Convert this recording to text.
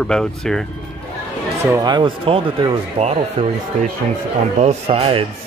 Boats here. So I was told that there was bottle filling stations on both sides.